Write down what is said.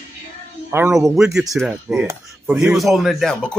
I don't know, but we'll get to that, bro. Yeah. But he was holding it down. But